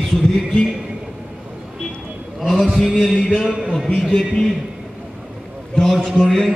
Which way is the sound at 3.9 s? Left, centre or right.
Centre.